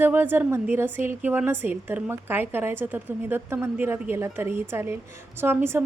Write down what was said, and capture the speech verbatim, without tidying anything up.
जवळ जर मंदिर असेल किंवा नसेल तर मग काय करायचं, तर तुम्ही दत्त मंदिरात गेला तरीही चालेल, स्वामी.